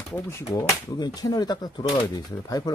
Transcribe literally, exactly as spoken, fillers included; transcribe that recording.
뽑으시고, 여기 채널이 딱딱 돌아가게 돼 있어요. Bipolar.